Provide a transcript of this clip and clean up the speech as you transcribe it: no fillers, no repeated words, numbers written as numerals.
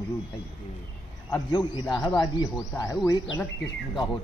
मौजूद है। अब जो इलाहाबादी होता है वो एक अलग किस्म का होता।